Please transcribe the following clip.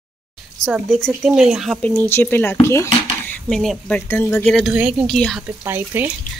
सो आप देख सकते हैं मैं यहाँ पे नीचे पे लाके मैंने बर्तन वगैरह धोया क्योंकि यहाँ पे पाइप है।